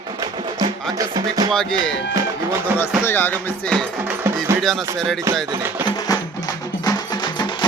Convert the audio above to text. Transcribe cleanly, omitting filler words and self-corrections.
ಆಕಸ್ಮಿಕವಾಗಿ ಈ ಒಂದು ರಸ್ತೆಗೆ ಆಗಮಿಸಿ ಈ ವಿಡಿಯೋನ ಸೆರೆ ಹಿಡಿತಾ ಇದ್ದೀನಿ.